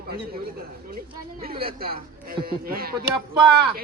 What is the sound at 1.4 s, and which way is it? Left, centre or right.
A man's voice, right.